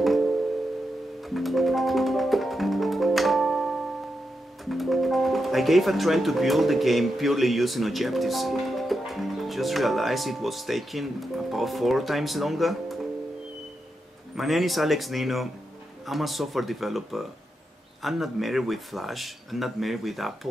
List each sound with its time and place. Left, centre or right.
1.2 s music: centre
4.6 s speech: centre
14.3 s speech: centre